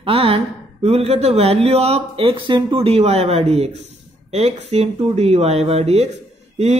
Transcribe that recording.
And we will get the value of x into dy by dx. X into dy by dx.